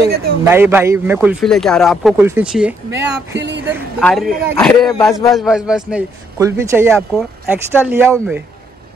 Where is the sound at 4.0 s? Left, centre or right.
Centre.